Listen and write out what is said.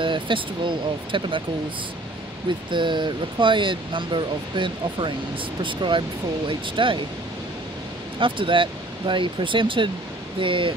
Festival of Tabernacles with the required number of burnt offerings prescribed for each day. After that, they presented their